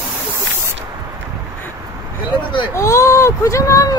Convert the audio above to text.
Oo, kocaman.